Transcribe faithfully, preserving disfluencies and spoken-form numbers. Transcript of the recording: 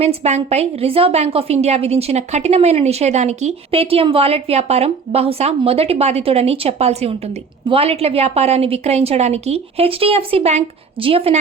Payments bank pi reserve bank of India విధించిన కఠినమైన నిషేధానికి Paytm wallet వ్యాపారం బహుశా మొదటి బాధితుడని చెప్పాల్సి ఉంటుంది. వాలెట్ల వ్యాపారాన్ని విక్రయించడానికి HDFC bank, Jio.